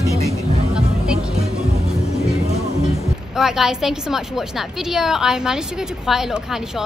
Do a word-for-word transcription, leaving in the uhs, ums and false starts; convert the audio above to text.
Thank you. Alright guys, thank you so much for watching that video. I managed to go to quite a lot of candy shops.